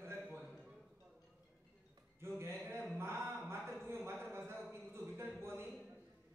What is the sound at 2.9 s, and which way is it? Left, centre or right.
Music, right.